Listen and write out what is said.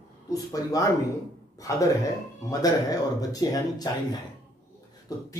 तो उस परिवार में फादर है, मदर है और बच्चे हैं, यानी चाइल्ड है। तो।